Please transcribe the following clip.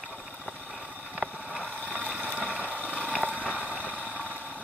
(no speech)